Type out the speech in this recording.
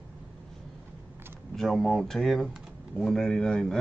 Joe Montana, 199.